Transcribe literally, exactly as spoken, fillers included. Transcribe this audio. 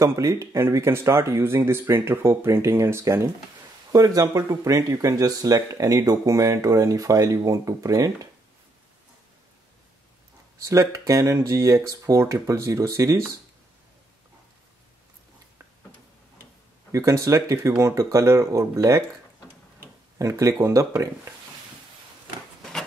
Complete, and we can start using this printer for printing and scanning. For example, to print, you can just select any document or any file you want to print. Select Canon G X four triple zero series. You can select if you want a color or black and click on the print.